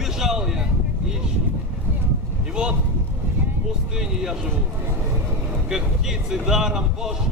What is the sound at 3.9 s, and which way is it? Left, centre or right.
Speech, centre.